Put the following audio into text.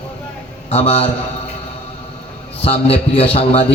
আমার সামনে প্রিয় সাংবাদিক।